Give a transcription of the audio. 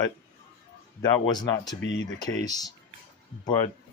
That was not to be the case. But